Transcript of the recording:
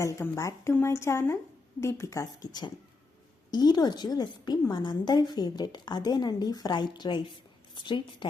Welcome back to my channel Deepika's Kitchen. ఈరోజు recipe మనందరి favourite అదేనండి, fried rice street style.